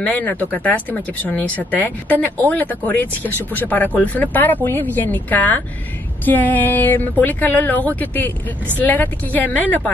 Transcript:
Εμένα το κατάστημα και ψωνίσατε. Ήταν όλα τα κορίτσια σου που σε παρακολουθούν πάρα πολύ ευγενικά και με πολύ καλό λόγο και ότι τις λέγατε και για εμένα.